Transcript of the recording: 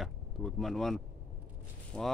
Tuh teman-teman. Wah.